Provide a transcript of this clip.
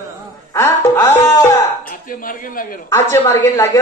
हा? हा। आचे मार्गेन लागेरो। आचे मार्गेन लागेरो।